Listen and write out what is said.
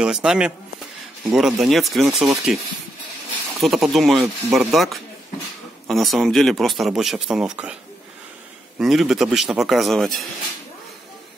С нами город Донецк, рынок Соловки. Кто-то подумает, бардак, а на самом деле просто рабочая обстановка. Не любят обычно показывать.